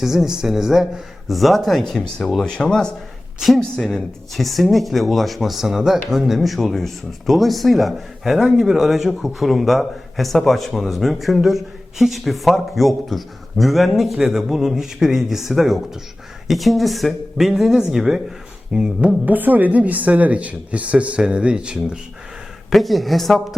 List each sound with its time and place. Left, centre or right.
0.0 s speech: centre
1.8 s speech: centre
19.2 s speech: right; by 21.9 s centre
22.7 s speech: centre